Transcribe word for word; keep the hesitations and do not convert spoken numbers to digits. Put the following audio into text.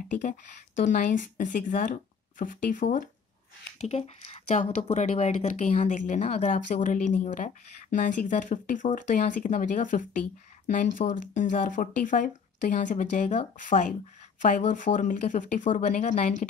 ठीक है। तो nine six are fifty four, ठीक है। चाहो तो पूरा डिवाइड करके यहाँ देख लेना अगर आपसे ओरली नहीं हो रहा है। Nine six are fifty four, तो यहाँ से कितना बचेगा fifty, nine four are forty five, तो यहाँ से बच जाएगा फाइव, फाइव और फोर मिलकर फिफ्टी फोर बनेगा। नाइन के।